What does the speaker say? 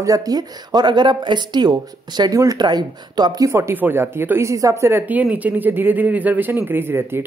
जाती है, और अगर आप ST हो, शेड्यूल्ड ट्राइब, तो आपकी 44 जाती है। तो इस हिसाब से रहती है, नीचे नीचे धीरे धीरे रिजर्वेशन इंक्रीज रहती है।